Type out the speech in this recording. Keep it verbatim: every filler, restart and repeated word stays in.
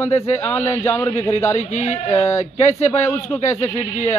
बंदे से ऑनलाइन जानवर भी खरीदारी की, आ, कैसे पाए उसको, कैसे फीड किए?